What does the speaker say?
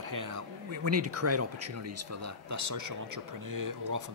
How we need to create opportunities for the social entrepreneur, or often